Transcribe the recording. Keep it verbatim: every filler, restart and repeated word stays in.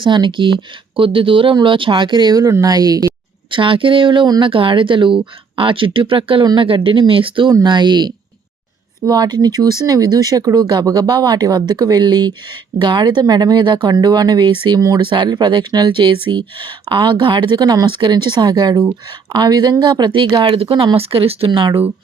ప్రదేశానికి కొద్ది దూరంలో చాకిరేవులున్నాయి. చాకిరేవులో ఉన్న గాడిదలు ఆ చుట్టుప్రక్కల ఉన్న గడ్డిని మేస్తూ ఉన్నాయి. వాటిని చూసిన విదూషకుడు గబగబా వాటి వద్దకు వెళ్ళి గాడిద మెడ మీద కండువాను వేసి మూడుసార్లు ప్రదక్షిణలు చేసి ఆ గాడిదకు నమస్కరించసాగాడు. ఆ విధంగా ప్రతి గాడిదకు నమస్కరిస్తున్నాడు.